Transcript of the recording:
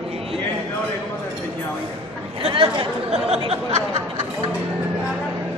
Bien, Lore, ¿cómo te has enseñado, hija?